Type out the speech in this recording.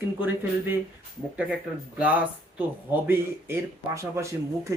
করে ফেলবে, মুখটাকে একটা গ্লাস তো হবেই, এর পাশাপাশি মুখে।